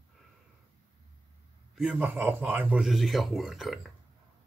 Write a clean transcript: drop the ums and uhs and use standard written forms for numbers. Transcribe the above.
Wir machen auch mal einen, wo Sie sich erholen können.